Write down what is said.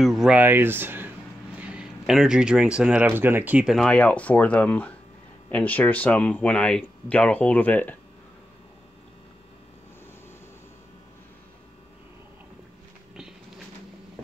Ryse energy drinks and that I was going to keep an eye out for them and share some when I got a hold of it.